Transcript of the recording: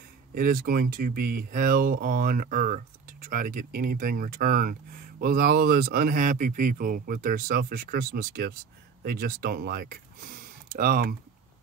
It is going to be hell on earth to try to get anything returned with all of those unhappy people with their selfish Christmas gifts they just don't like.